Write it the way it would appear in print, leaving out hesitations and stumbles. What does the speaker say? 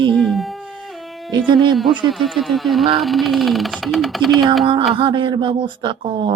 এখানে বসে থেকে থেকে লাভ নেই, শিগগিরই আমার আহারের ব্যবস্থা কর।